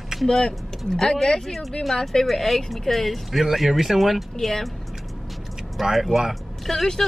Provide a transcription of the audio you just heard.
But I guess he would be my favorite ex because... Your recent one? Yeah. Right, why? Because we're still